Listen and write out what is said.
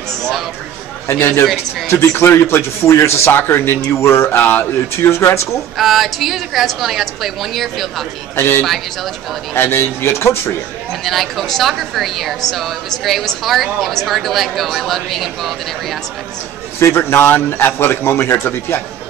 So And then to be clear, you played your 4 years of soccer, and then you were 2 years of grad school? 2 years of grad school, and I got to play 1 year of field hockey. And then 5 years eligibility. And then you got to coach for a year. And then I coached soccer for a year, so it was great. It was hard. It was hard to let go. I loved being involved in every aspect. Favorite non-athletic moment here at WPI?